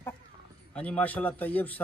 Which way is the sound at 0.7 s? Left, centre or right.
Centre.